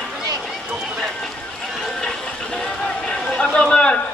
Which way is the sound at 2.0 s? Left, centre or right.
Centre.